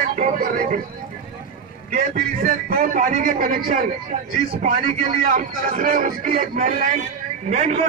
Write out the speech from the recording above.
कर रही थी। K3 से दो पानी के कनेक्शन, जिस पानी के लिए हम तरस रहे हैं उसकी एक main line main.